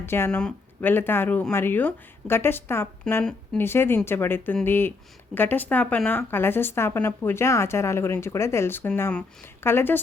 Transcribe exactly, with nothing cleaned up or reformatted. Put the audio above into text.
మధ్యాహ్నం వెళతారు మరియు ఘటస్థాపన నిషేధించబడుతుంది. ఘటస్థాపన, కలశ స్థాపన పూజ ఆచారాల గురించి కూడా తెలుసుకుందాం. కలశ.